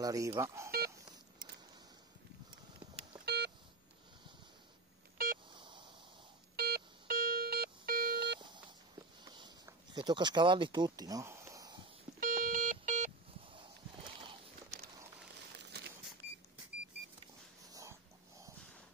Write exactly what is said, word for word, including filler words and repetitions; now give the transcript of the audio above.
La riva. Che tocca scavarli tutti, no?